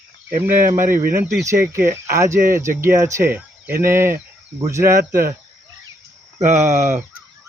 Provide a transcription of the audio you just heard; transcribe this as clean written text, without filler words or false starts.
એમને મારી વિનંતી છે કે આ જે જગ્યા છે એને ગુજરાત.